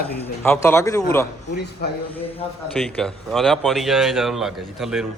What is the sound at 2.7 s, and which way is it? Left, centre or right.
Speech, centre.